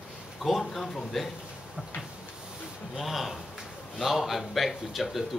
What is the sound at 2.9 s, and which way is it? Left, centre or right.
Speech, centre.